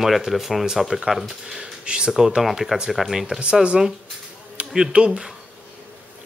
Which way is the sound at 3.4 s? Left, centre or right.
Right.